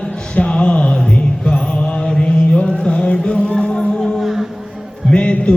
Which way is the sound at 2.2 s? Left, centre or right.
Left.